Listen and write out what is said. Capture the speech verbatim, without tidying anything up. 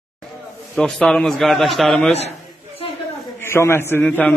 Dostlarımız, qardaşlarımız Şuşa məscidini təmizləyir.